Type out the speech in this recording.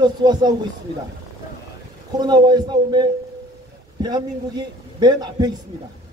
바이러스와 싸우고 있습니다. 코로나와의 싸움에 대한민국이 맨 앞에 있습니다.